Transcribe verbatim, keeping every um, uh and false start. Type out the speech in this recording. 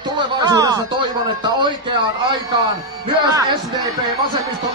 Tulevaisuudessa toivon, että oikeaan aikaan myös S D P vasemmisto.